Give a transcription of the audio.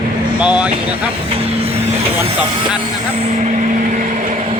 บอยนะครับ จำนวน2คันนะครับ